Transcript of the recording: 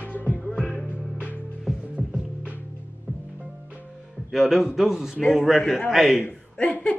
Yo, this was a smooth record. Hey.